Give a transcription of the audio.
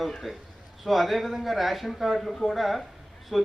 అవుతాయి. సో అదేవిధంగా రేషన్ కార్డులు కూడా. సో.